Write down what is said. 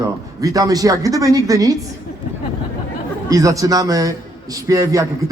Witamy się jak gdyby nigdy nic i zaczynamy śpiew jak gdyby.